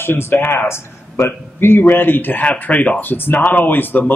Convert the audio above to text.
To ask, but be ready to have trade-offs. It's not always the